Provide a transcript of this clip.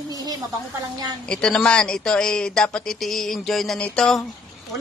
Mabango pa lang yan. Ito naman, ito ay dapat ito i-enjoy na nito.